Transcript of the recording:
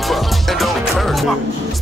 And don't curse.